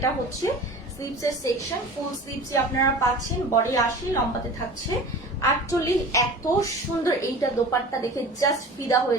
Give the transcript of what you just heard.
এটা হচ্ছে স্লিভসের সেকশন, ফুল স্লিভসই আপনারা পাচ্ছেন। বডি 80, লম্বাতে থাকছে 48। এত সুন্দর এইটা দোপাট্টা দেখে জাস্ট ফিদা হয়ে।